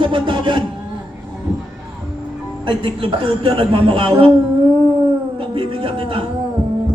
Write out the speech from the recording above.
Sa bandang yan ay tiklop tuhod ka nagmamakawa. Pagbibigyan kita.